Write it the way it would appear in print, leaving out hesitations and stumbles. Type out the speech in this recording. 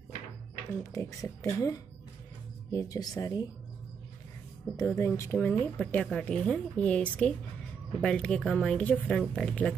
हम देख सकते हैं ये जो सारी 2-2 इंच की मैंने पट्टियाँ काट ली हैं, ये इसकी बेल्ट के काम आएंगी जो फ्रंट बेल्ट।